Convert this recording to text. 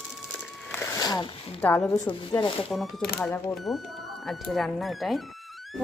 আর ডাল হবে সবজি দিয়ে, আর একটা কোনো কিছু ভাজা করব। আজকে রান্না এটাই।